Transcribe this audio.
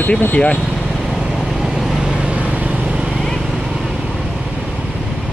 Tiếp anh chị ơi.